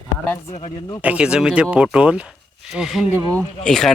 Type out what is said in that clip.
একই জমিতে পটল, রসুন দেবো। এখানে।